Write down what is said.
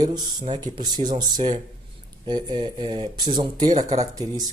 Né, que precisam ter a característica.